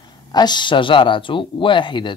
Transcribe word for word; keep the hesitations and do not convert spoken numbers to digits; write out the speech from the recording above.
الشجرة واحدة.